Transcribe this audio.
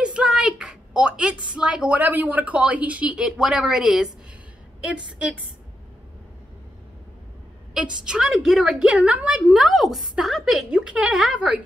Like, or it's like, or whatever you want to call it, he, she, it, whatever it is. It's trying to get her again. And I'm like, no, stop it. You can't have her.